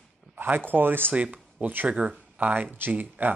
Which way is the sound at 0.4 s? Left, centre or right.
Right.